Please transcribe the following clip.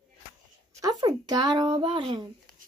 I forgot all about him.